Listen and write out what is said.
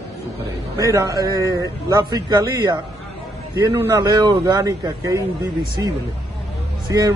Mira, la Fiscalía tiene una ley orgánica que es indivisible. Si